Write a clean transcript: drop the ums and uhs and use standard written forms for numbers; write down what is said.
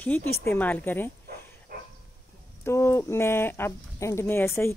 ठीक इस्तेमाल करें। तो मैं अब एंड में ऐसा ही।